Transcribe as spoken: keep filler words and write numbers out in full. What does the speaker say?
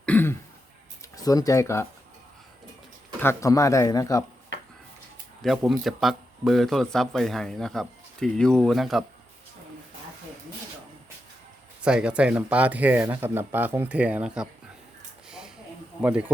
สนใจก็ ทักเข้ามาได้นะครับ เดี๋ยวผมจะปักเบอร์โทรศัพท์ไว้ให้นะครับ ที่อยู่นะครับ ใส่ก็ใส่น้ำปลาแท้นะครับน้ำปลาของแท้นะครับ บ่ได้